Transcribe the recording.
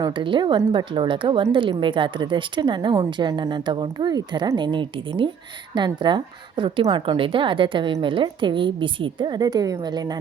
ನೋಡ್ರಿ, ಇಲ್ಲಿ ಒಂದು ಬಟ್ಲೊಳಗೆ ಒಂದು ಲಿಂಬೆ ಗಾತ್ರದಷ್ಟು ನಾನು ಹುಣಸೆ ಹಣ್ಣನ್ನು ತೊಗೊಂಡು ಈ ಥರ ನೆನೆ ಇಟ್ಟಿದ್ದೀನಿ. ನಂತರ ರೊಟ್ಟಿ ಮಾಡ್ಕೊಂಡಿದ್ದೆ. ಅದೇ ತವಿ ಮೇಲೆ, ತವಿ ಬಿಸಿ ಇತ್ತು, ಅದೇ ತವಿ ಮೇಲೆ ನಾನು.